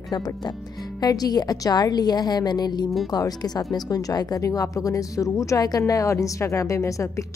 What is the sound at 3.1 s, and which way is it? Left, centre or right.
Speech, left.